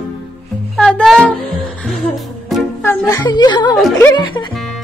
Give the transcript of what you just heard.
Ada. Ada, you okay?